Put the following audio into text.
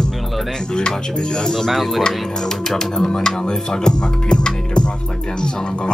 Doing a little dance. About your bitch, little bounce with it, man. Had a whip dropping hella money on Lyft. Logged off my computer with negative profit like damn, this all I'm going.